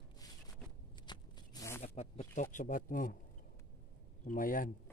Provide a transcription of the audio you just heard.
Nah, dapat betok sobat, lumayan.